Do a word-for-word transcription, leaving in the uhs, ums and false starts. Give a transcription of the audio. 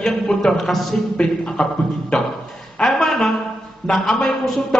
Yang putar kasimpit akap pagita. Ay mana na amay kusuta.